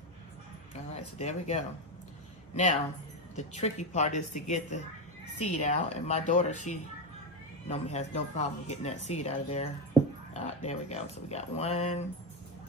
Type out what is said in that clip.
All right, so there we go. Now, the tricky part is to get the seed out, and my daughter, she normally has no problem getting that seed out of there. There we go. So we got one.